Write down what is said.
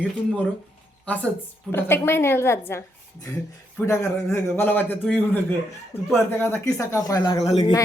इथून मोर असंच. प्रत्येक महिन्याला जात जा. पुढ्या करा, मला वाटतं तू येऊ नका, तू परत आता किस्सा कापायला लागला लगेच.